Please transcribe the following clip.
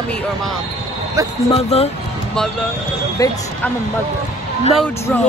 Mommy or mom? Mother. Mother. Bitch, I'm a mother. No drama.